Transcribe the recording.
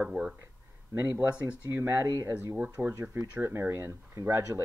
Work. Many blessings to you, Maddie, as you work towards your future at Marian. Congratulations.